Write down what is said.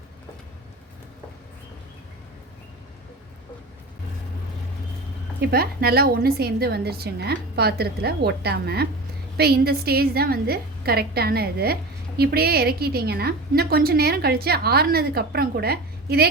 இப்போ நல்லா ஒன்று சேர்ந்து வந்துருச்சுங்க, பாத்திரத்தில் ஒட்டாமல். இப்போ இந்த ஸ்டேஜ் தான் வந்து கரெக்டான இது. இப்படியே இறக்கிட்டிங்கன்னா இன்னும் கொஞ்சம் நேரம் கழித்து ஆறுனதுக்கப்புறம் கூட இதே.